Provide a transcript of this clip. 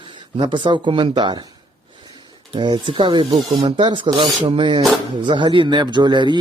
Написав коментар. Цікавий був коментар, сказав, що ми взагалі не бджолярі.